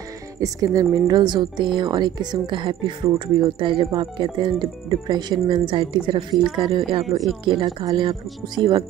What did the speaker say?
इसके अंदर मिनरल्स होते हैं और एक किस्म का हैप्पी फ्रूट भी होता है। जब आप कहते हैं डिप्रेशन में एंजाइटी ज़रा फील कर रहे हो, या आप लोग एक केला खा लें, आप लोग उसी वक्त।